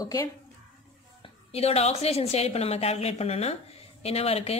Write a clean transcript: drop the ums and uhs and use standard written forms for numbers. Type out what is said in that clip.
Okay, இதோட oxidation state இப்போ நம்ம கால்குலேட் பண்ணோம்னா என்னவா இருக்குது?